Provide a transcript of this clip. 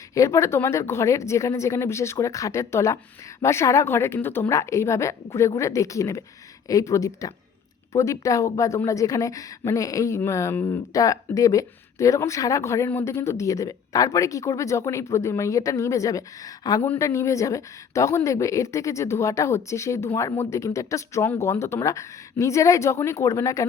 এরপরে তোমাদের ঘরের যেখানে যেখানে বিশেষ করে খাটের তলা বা সারা ঘরে কিন্তু তোমরা এইভাবে ঘুরে ঘুরে দেখিয়ে নেবে এই প্রদীপটা হোক বা তোমরা যেখানে মানে এইটা দেবে, তো এরকম সারা ঘরের মধ্যে কিন্তু দিয়ে দেবে। তারপরে কি করবে, যখন এই প্রদীপ মানে ইয়েটা নিভে যাবে, আগুনটা নিভে যাবে, তখন দেখবে এর থেকে যে ধোঁয়াটা হচ্ছে সেই ধোঁয়ার মধ্যে কিন্তু একটা স্ট্রং গন্ধ তোমরা নিজেরাই যখনই করবে না কেন।